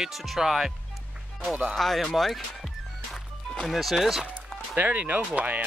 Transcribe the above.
To try. Hold on. I am Mike, and this is. They already know who I am.